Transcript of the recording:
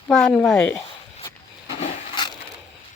หว่านไว้